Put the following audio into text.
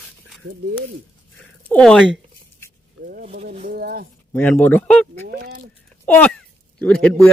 เห็ดดิน โอ้ย เออ บ่แม่นเบื่อ แม่นบ่ดอก แม่น โอ้ย สิเป็นเห็ดเบื่อ